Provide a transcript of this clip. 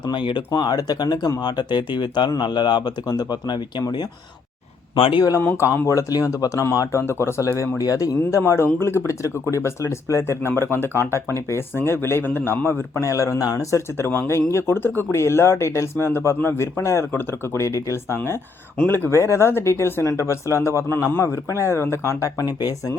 எடுக்கும். அடுத்த கண்ணுக்கு மாட்டை தேத்தி விற்றாலும் நல்ல லாபத்துக்கு வந்து பார்த்தோம்னா விற்க முடியும். மடிவளமும் காம்போலத்துலேயும் வந்து பார்த்தோன்னா மாட்டை வந்து குறை சொல்லவே முடியாது. இந்த மாடு உங்களுக்கு பிடிச்சிருக்கக்கூடிய பஸ்ஸில் டிஸ்பிளே தெரியும் நம்பருக்கு வந்து கான்டாக்ட் பண்ணி பேசுங்க. விலை வந்து நம்ம விற்பனையாளர் வந்து அனுசரித்து தருவாங்க. இங்கே கொடுத்துருக்கக்கூடிய எல்லா டீட்டெயில்ஸுமே வந்து பார்த்தோம்னா விற்பனையாளர் கொடுத்துருக்கக்கூடிய டீட்டெயில்ஸ் தாங்க. உங்களுக்கு வேறு ஏதாவது டீட்டெயில்ஸ் வேணுன்ற பட்சத்தில் வந்து பார்த்தோம்னா நம்ம விற்பனையாளர் வந்து கான்டாக்ட் பண்ணி பேசுங்க.